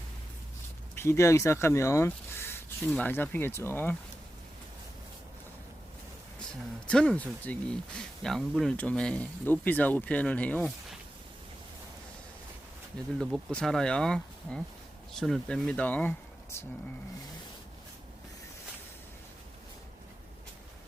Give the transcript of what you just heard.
비대하기 시작하면 순이 많이 잡히겠죠. 자, 저는 솔직히 양분을 좀 높이자고 표현을 해요. 얘들도 먹고 살아야 순을 뺍니다. 자.